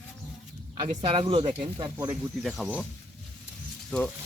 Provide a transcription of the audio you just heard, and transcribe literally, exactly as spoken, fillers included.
আগে চারাগুলো দেখেন, তারপরে গুটি দেখাবো। তো।